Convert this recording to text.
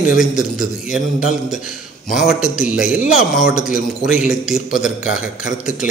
நிறைந்திருந்தது. ஏனென்றால் இந்த மாவட்டத்தில் இல்லை, எல்லா மாவட்டத்திலும் குறைகளை தீர்ப்பதற்காக கருத்துக்களை.